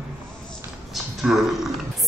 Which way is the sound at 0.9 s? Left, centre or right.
Centre.